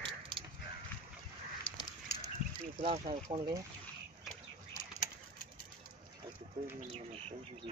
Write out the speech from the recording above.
Phone.